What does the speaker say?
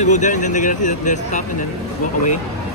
Go there and then they're gonna see that their stuff and then walk away.